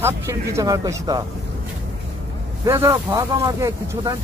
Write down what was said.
사필 규정할 것이다. 그래서 과감하게 기초단.